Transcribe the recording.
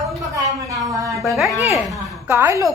बघा म्हणावा. बघा की काय लोक.